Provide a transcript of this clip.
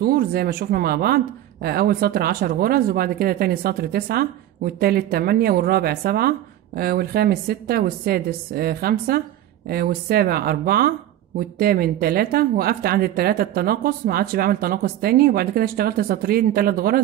زي ما شفنا مع بعض. أول سطر 10 غرز، وبعد كده تاني سطر 9، والتالت 8، والرابع 7، والخامس 6، والسادس 5، والسابع 4، والثامن 3. وقفت عند التلاتة التناقص، ما عادش بعمل تناقص تاني. وبعد كده اشتغلت سطرين 3 غرز.